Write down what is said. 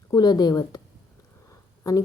कुलदैवत. आणि.